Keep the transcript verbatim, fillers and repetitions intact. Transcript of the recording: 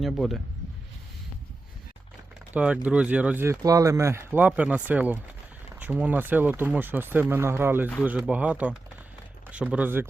Буде. Так, друзі, розіклали ми лапи на силу. Чому на силу? Тому що з цим ми награлись дуже багато. Щоб розіклати.